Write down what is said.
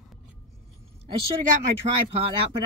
I should have got my tripod out, but